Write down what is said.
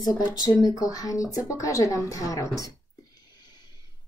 Zobaczymy, kochani, co pokaże nam tarot.